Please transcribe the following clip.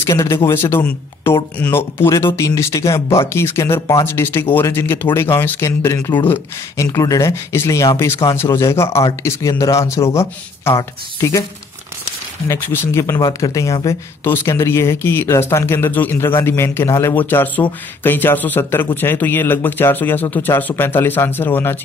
इसके अंदर देखो वैसे तो पूरे तो 3 डिस्ट्रिक्ट हैं, बाकी इसके अंदर 5 डिस्ट्रिक्ट और हैं जिनके थोड़े गांव इसके अंदर इंक्लूडेड है, इसलिए यहाँ पे इसका आंसर हो जाएगा 8, इसके अंदर आंसर होगा 8। ठीक है, नेक्स्ट क्वेश्चन की अपन बात करते हैं यहाँ पे। तो उसके अंदर ये है कि राजस्थान के अंदर जो इंदिरा गांधी मेन कैनाल है वो 400 कहीं 470 कुछ है, तो ये लगभग 400 के आसपास, तो 445 आंसर होना चाहिए।